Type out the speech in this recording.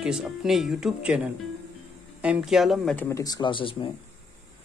इस अपने YouTube channel MK Alam mathematics classes में।